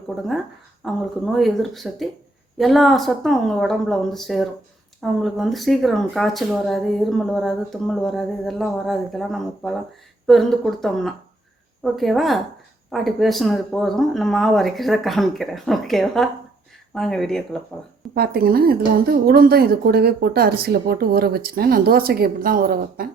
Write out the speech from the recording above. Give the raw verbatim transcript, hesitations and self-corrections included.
கொடுங்க. அவங்களுக்கு நோய் எதிர்ப்பு சக்தி எல்லா சத்தும் அவங்க உடம்புல வந்து சேரும். அவங்களுக்கு வந்து சீக்கிரம் காய்ச்சல் வராது, இருமல் வராது, தும்மல் வராது, இதெல்லாம் வராது. இதெல்லாம் நம்ம இப்போல்லாம் இப்போ இருந்து கொடுத்தோம்னா ஓகேவா? பாட்டி பேசுனது போதும். நான் மாவு அரைக்கிறத காமிக்கிறேன். ஓகேவா? வாங்க வீடியோக்குள்ளே போகலாம். பார்த்தீங்கன்னா இதில் வந்து உளுந்தும் இது கூடவே போட்டு அரிசியில் போட்டு ஊற வச்சுட்டேன். நான் தோசைக்கு இப்படி தான் ஊற வைப்பேன்.